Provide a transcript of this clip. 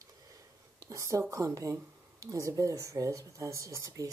It's still clumping. There's a bit of frizz, but that's just to be